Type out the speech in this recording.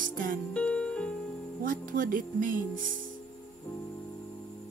Then, what would it mean?